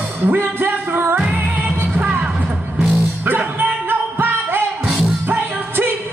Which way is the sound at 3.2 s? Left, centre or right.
Right.